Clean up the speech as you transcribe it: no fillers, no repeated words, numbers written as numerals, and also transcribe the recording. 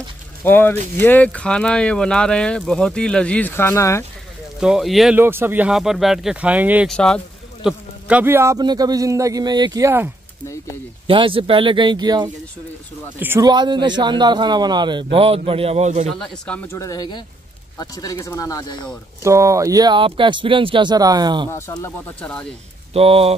और ये खाना ये बना रहे हैं, बहुत ही लजीज खाना है। तो ये लोग सब यहाँ पर बैठ के खाएंगे एक साथ। तो कभी आपने कभी ज़िंदगी में ये किया है? नहीं किया जी। यहाँ से पहले कहीं किया हो? नहीं किया जी, शुरुआत है। तो शुरुआत में इतना शानदार खाना बना रहे हैं, बहुत बढ़िया, बहुत बढ़िया। इंशाअल्लाह इस काम में जुड़े रहेंगे, अच्छे तरीके से बनाना आ जाएगा। और तो ये आपका एक्सपीरियंस कैसा रहा है यहाँ? माशाअल्लाह बहुत अच्छा रहा जी। तो।